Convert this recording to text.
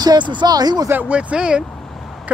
Chances are he was at wit's end.